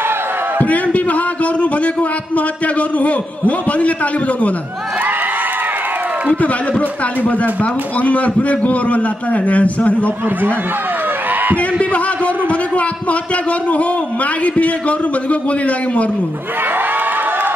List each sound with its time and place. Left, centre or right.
0.7 s a man's voice: left
8.0 s a man's voice: left
11.5 s a man's voice: left
12.4 s a sound: left
14.4 s a man's voice: left